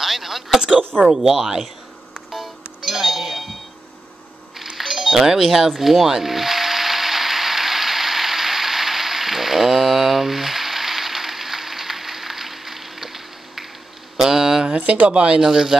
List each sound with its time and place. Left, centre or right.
0.0 s a sound: centre
1.0 s speech: centre
2.3 s music: centre
4.7 s music: centre
14.1 s a sound: centre
14.9 s speech: right
15.4 s speech: centre